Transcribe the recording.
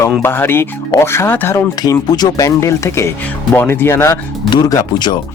রংবাহারি অসাধারণ থিম পুজো প্যান্ডেল থেকে বনেদিয়ানা দুর্গাপুজো।